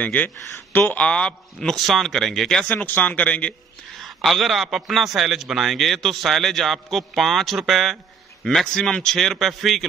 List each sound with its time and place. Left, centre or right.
0.0 s speech: left
1.0 s a man's voice: centre
1.8 s a man's voice: centre
2.7 s speech: left
4.0 s a man's voice: centre